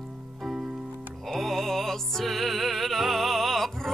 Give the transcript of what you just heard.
Placida.